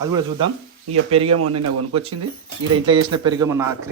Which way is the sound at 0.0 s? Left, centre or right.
Centre.